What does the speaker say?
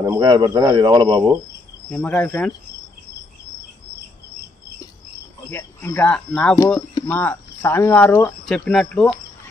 నిమ్మకాయ పెడితేనే అది రావాలి బాబు. నిమ్మకాయ ఫ్రెండ్స్. ఓకే, ఇంకా నాకు మా స్వామివారు చెప్పినట్లు.